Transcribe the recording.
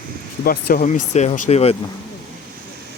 Хіба з цього місця його ще й видно.